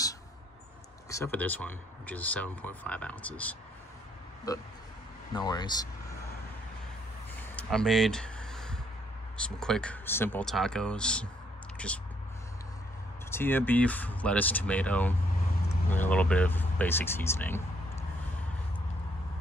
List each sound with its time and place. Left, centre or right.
1.1 s speech: centre
7.5 s a sound: centre
9.6 s speech: centre
13.3 s speech: centre